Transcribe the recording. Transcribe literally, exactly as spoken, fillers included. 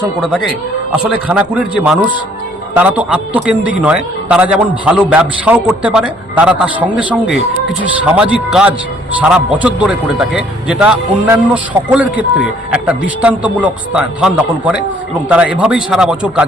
করে থাকে। আসলে খানাকুলের যে মানুষ, তারা তো আত্মকেন্দ্রিক নয়। তারা যেমন ভালো ব্যবসাও করতে পারে, তারা তার সঙ্গে সঙ্গে কিছু সামাজিক কাজ সারা বছর ধরে করে থাকে, যেটা অন্যান্য সকলের ক্ষেত্রে একটা দৃষ্টান্তমূলক স্থান দখল করে এবং তারা এভাবেই সারা বছর কাজ।